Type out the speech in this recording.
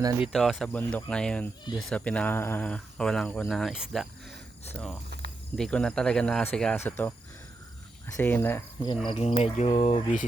Nandito ako sa bundok ngayon, doon sa pinakawalan ko na isda. So, hindi ko na talaga naasikaso to. Kasi yun, naging medyo busy.